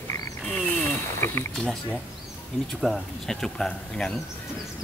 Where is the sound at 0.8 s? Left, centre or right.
Left.